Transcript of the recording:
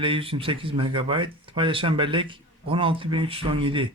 128 MB. Paylaşan bellek 16317.